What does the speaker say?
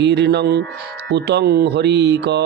গীর্ণং পুতং হরিক।